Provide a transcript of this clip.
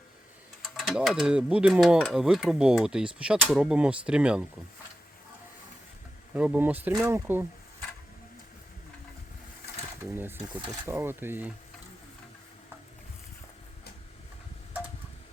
Давайте будемо випробовувати. І спочатку робимо стрімянку. Робимо стрімянку. Так, рівнесенько поставити її.